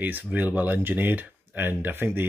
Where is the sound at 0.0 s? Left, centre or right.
Right.